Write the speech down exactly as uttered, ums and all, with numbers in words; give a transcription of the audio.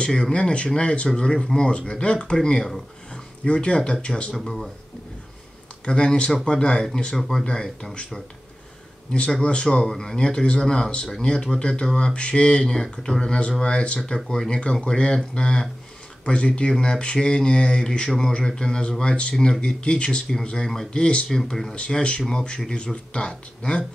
И у меня начинается взрыв мозга, да, к примеру. И у тебя так часто бывает. Когда не совпадает, не совпадает там что-то. Не согласовано, нет резонанса, нет вот этого общения, которое называется такое неконкурентное позитивное общение, или еще можно это назвать синергетическим взаимодействием, приносящим общий результат. Да?